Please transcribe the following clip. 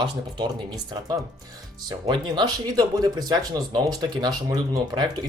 Ваш неповторний містер Атлант. Сьогодні наше відео буде присвячено знову ж таки нашому улюбленому проекту.